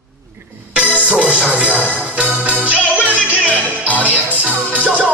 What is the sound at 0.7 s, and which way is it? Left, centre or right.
Music, right.